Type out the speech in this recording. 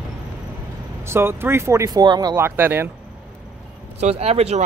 So 344, I'm going to lock that in. So it's average around.